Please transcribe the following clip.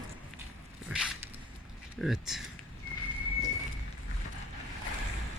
Evet.